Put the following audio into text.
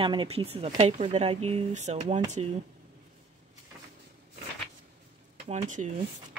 How many pieces of paper that I use. So 1, 2, 1, 2.